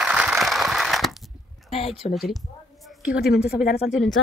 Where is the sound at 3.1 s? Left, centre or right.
Left.